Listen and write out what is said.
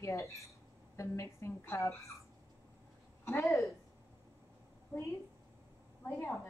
Get the mixing cups. Move, please lay down.